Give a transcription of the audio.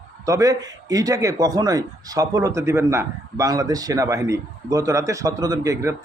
তবে এইটাকে কখনোই সফল হতে দিবেন না বাংলাদেশ সেনাবাহিনী। গত রাতে 17 জনকে গ্রেপ্তার।